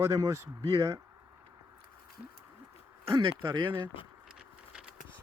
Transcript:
Знаходимось біля нектарини.